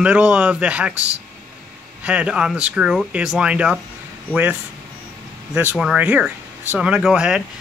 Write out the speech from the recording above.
Middle of the hex head on the screw is lined up with this one right here. So I'm going to go ahead.